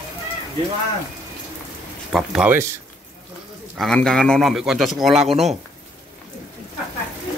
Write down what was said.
Nggih, Mas. Babah wis. Kangen-kangen ono ambek kanca sekolah kono.